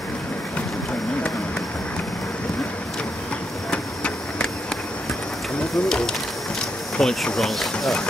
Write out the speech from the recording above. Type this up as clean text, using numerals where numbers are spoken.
Points are wrong.